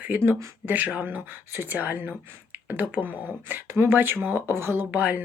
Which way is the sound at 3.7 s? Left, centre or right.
Right.